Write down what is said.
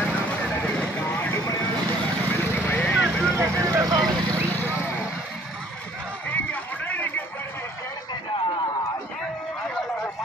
கடுமையான போராட்டம்.